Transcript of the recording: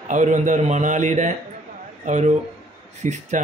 ആ ഒരു എന്താ പറയുക, മണാലിയുടെ ആ ഒരു സിസ്റ്റം.